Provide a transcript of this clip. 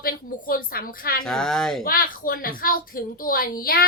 เป็นบุคคลสำคัญ ใช่ ว่าคนน่ะเข้าถึงตัวยา